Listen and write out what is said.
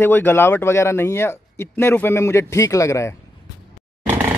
कोई गलावट वगैरह नहीं है, इतने रुपए में मुझे ठीक लग रहा है।